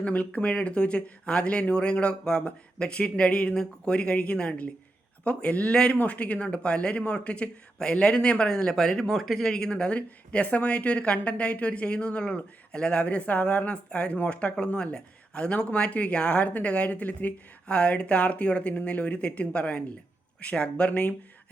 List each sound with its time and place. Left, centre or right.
0.0 s speech: left
0.3 s speech: left